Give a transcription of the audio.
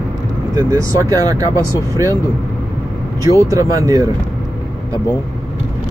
Entendeu? Só que ela acaba sofrendo de outra maneira, tá bom?